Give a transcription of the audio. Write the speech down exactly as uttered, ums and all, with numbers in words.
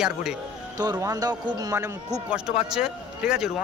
এয়ারপোর্টে। তো রোহানদাও খুব মানে খুব কষ্ট পাচ্ছে, ঠিক আছে। রোহান।